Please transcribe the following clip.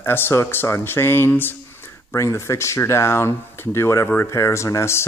S-hooks on chains, bring the fixture down, can do whatever repairs are necessary.